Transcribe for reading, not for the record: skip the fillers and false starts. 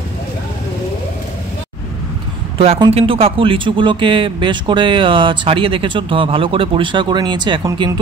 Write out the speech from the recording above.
তো এখন কিন্তু কাকু লিচুগুলোকে বেশ করে ছাড়িয়ে দেখেছো, ভালো করে পরিষ্কার করে নিয়েছে। এখন কিন্তু।